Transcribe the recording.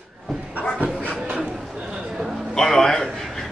Oh no, I haven't.